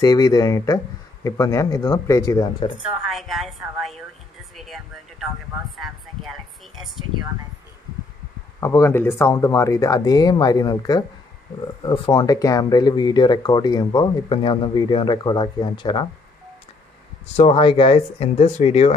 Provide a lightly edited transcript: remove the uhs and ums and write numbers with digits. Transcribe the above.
Save ചെയ്ത് കഴിഞ്ഞിട്ട് ഇപ്പം ഞാൻ ഇതൊന്ന് പ്ലേ ചെയ്ത് കാണിച്ചു തരാം. So hi guys, how are you? In this video I'm going to talk about Samsung Galaxy S21 FE. അപ്പോൾ കണ്ടില്ലേ, സൗണ്ട് മാറിയത്. അതേമാതിരി നിങ്ങൾക്ക് ഫോണിന്റെ ക്യാമറയിൽ വീഡിയോ റെക്കോർഡ് ചെയ്യുമ്പോൾ, ഇപ്പം ഞാൻ ഒന്ന് വീഡിയോ റെക്കോർഡാക്കി കാണിച്ചു തരാം. So hi guys, in this video